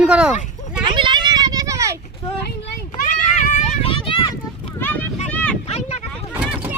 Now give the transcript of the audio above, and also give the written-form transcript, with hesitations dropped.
করো।